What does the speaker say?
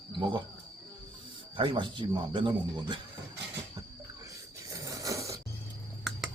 먹어. 당연히 맛있지, 마. 맨날 먹는 건데.